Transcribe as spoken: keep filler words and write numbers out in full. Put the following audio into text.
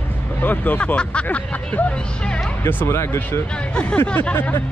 What the fuck? Get some of that good shit.